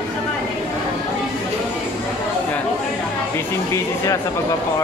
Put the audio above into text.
Yan. Busy-busy sila sa pagpapa.